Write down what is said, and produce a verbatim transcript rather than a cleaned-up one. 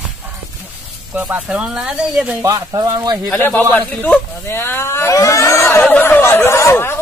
કોઈ પાથરવાનું લાયા નહીં લે ભાઈ. પાથરવાનું હોય. અલે બાબુ, આટલી તું? અરે.